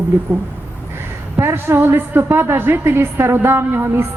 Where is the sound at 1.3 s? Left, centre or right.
Right.